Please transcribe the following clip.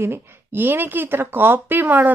ಏನಕ್ಕೆ ಈ ಥರ ಕಾಪಿ ಮಾಡೋ.